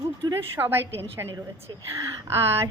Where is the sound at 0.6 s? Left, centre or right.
Right.